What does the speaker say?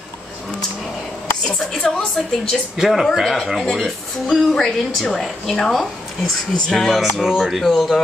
It's almost like they just He's having a bath, I don't poured it and then he believe it. flew right into it, you know? He's Niles Zoom out on little birdie. Bulldog.